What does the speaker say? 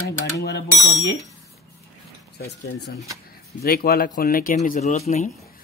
Guarding वाला bolt और ये सस्पेंशन। ब्रेक वाला खोलने की हमें ज़रूरत नहीं।